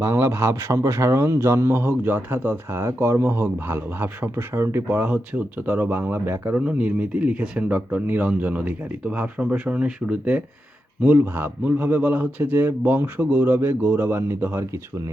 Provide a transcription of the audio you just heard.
বাংলা ভাব সম্প্রসারণ, জন্ম হোক যথা তথা কর্ম হোক ভালো। ভাব সম্প্রসারণটি পড়া হচ্ছে উচ্চতর বাংলা ব্যাকরণ ও নির্মিতি, লিখেছেন ডক্টর নিরঞ্জন অধিকারী। তো ভাব সম্প্রসারণের শুরুতে মূল ভাবে বলা হচ্ছে যে বংশ গৌরবে গৌরবান্বিত হওয়ার কিছু নেই।